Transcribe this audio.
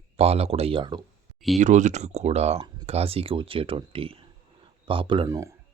పాలకుడయ్యాడు. ఈ రోజుకి కూడా కాశీకి వచ్చేటువంటి పాపులను.